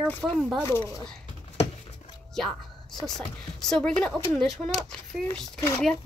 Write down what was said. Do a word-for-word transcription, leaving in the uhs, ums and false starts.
Foam bubble. Yeah, so excited. So we're gonna open this one up first because we have